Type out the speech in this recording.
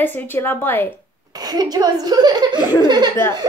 Se duce la baie. Jos. Da.